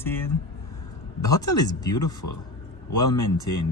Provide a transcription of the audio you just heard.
The hotel is beautiful, well maintained.